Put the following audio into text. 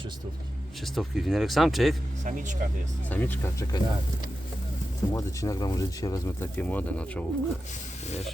300. 300 winerek samczyk. Samiczka to jest. Samiczka, czekaj. Tak. To młody ci nagra, może dzisiaj wezmę takie młode na czołówkę. Wiesz?